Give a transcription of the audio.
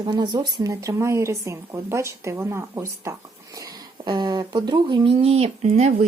Вона зовсім не тримає резинку. От бачите, вона ось так. По-друге, мені не